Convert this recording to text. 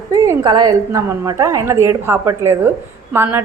ఇంకా అలా వెళ్తున్నాం అనమాట. అయినా అది ఏడుపు ఆపట్లేదు. మా అన్న.